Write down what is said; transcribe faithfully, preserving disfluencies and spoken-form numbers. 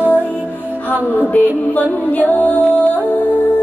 Hằng đêm vẫn nhớ.